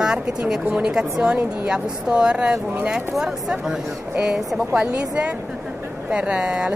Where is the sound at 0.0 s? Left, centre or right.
Centre.